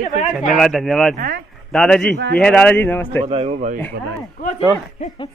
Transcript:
धन्यवाद धन्यवाद। दादाजी ये है, दादाजी नमस्ते। बधाई हो भाई, बधाई। तो।